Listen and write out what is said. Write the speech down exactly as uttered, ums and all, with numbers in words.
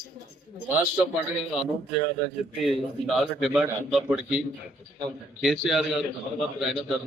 రాష్ట్ర పండుగగా అనౌన్స్ చేయాలని చెప్పి చాలా డిమాండ్ ఉన్నప్పటికీ, కేసీఆర్ గారు ముఖ్యమంత్రి అయిన తర్వాత.